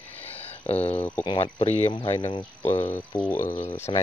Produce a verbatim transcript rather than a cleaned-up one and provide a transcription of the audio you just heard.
អឺពុកមាត់ព្រាម ហើយនឹងពូស្នែ